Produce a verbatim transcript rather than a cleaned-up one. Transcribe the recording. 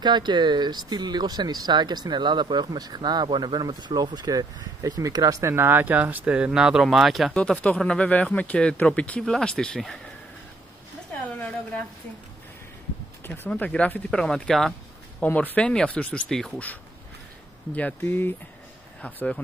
Και στυλ λίγο σε νησάκια στην Ελλάδα που έχουμε συχνά, που ανεβαίνουμε τους λόφους και έχει μικρά στενάκια, στενά δρομάκια. Εδώ ταυτόχρονα βέβαια έχουμε και τροπική βλάστηση. Δεν και άλλο νερό γκράφιτι. Και αυτό με τα γκράφιτι πραγματικά ομορφαίνει αυτούς τους τοίχους. Γιατί αυτό έχουν.